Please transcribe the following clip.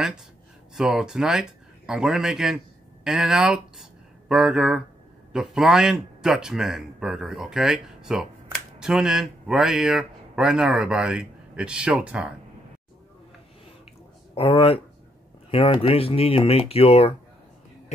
So tonight, I'm going to make an In-N-Out burger, the Flying Dutchman burger, okay? So tune in right here, right now, everybody. It's showtime. All right, here are ingredients you need to make your